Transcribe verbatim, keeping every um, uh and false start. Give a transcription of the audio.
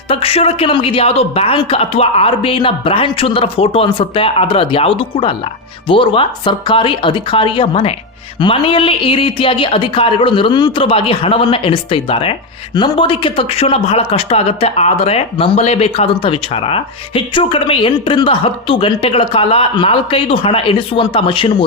ತಕ್ಷಣಕ್ಕೆ ನಮ್ಗೆ ಇದು ಯಾವುದೋ ಬ್ಯಾಂಕ್ ಅಥವಾ ಆರ್ ಬಿ ಐನ ಬ್ರಾಂಚ್ ಒಂದರ ಫೋಟೋ ಅನ್ಸುತ್ತೆ, ಆದ್ರೆ ಅದು ಯಾವುದು ಕೂಡ ಅಲ್ಲ. ಓರ್ವ ಸರ್ಕಾರಿ ಅಧಿಕಾರಿಯ ಮನೆ. ಮನೆಯಲ್ಲಿ ಈ ರೀತಿಯಾಗಿ ಅಧಿಕಾರಿಗಳು ನಿರಂತರವಾಗಿ ಹಣವನ್ನ ಎಣಿಸ್ತಾ ಇದ್ದಾರೆ. ನಂಬೋದಿಕ್ಕೆ ತಕ್ಷಣ ಬಹಳ ಕಷ್ಟ ಆಗುತ್ತೆ, ಆದರೆ ನಂಬಲೇಬೇಕಾದಂಥ ವಿಚಾರ. ಹೆಚ್ಚು ಕಡಿಮೆ ಎಂಟರಿಂದ ಹತ್ತು ಗಂಟೆಗಳ ಕಾಲ ನಾಲ್ಕೈದು ಹಣ ಎಣಿಸುವಂತ ಮಷಿನ್.